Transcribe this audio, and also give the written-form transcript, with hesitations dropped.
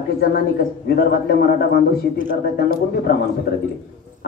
बाकीच्यांना निकष. विदर्भातले मराठा बांधव शेती करतायत, त्यांना कुणबी प्रमाणपत्र दिले.